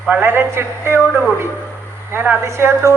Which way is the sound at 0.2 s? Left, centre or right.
Right.